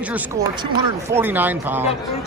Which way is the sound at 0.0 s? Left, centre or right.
Centre.